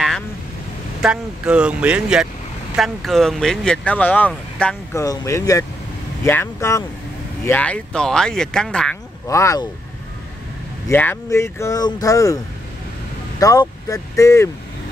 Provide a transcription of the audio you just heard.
Giảm, tăng cường miễn dịch, tăng cường miễn dịch đó bà con, tăng cường miễn dịch, giảm cân, giải tỏa về căng thẳng, wow, giảm nguy cơ ung thư, tốt cho tim.